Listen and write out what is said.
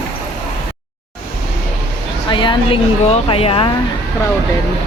Ayan, linggo, kaya crowded.